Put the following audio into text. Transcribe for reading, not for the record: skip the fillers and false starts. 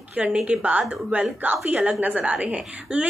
करने के बाद काफी अलग नजर आ रहे हैं।